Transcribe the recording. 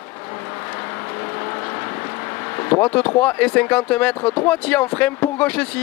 Droite 3 et 50 mètres, droitier en frein pour gauche 6.